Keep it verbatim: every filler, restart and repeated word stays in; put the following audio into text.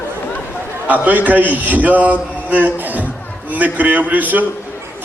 А той каже: я не, не кривлюся.